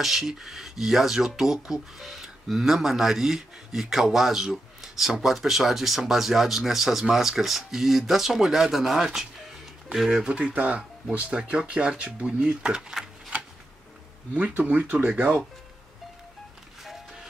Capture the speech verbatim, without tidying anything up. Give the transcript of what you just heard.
Yasiotoko, Namanari e Kawazu. São quatro personagens que são baseados nessas máscaras. E dá só uma olhada na arte. É, vou tentar mostrar aqui, ó, que arte bonita. Muito, muito legal.